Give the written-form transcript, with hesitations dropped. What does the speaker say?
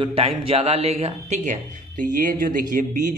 Time ज़्यादा लेगा, ठीक है। तो ये जो देखिए बी।